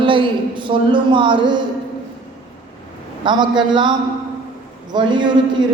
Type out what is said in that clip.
சொல்லுமாறு நமக்கெல்லாம் வலியுறுத்தி.